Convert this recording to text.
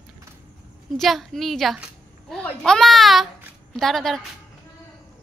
যা নিয়ে যা। ও মা দাঁড়া দাঁড়া।